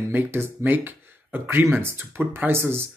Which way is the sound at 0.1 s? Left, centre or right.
Right.